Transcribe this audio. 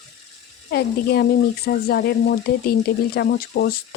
একদিকে আমি মিক্সার জারের মধ্যে 3 টেবিল চামচ পোস্ত।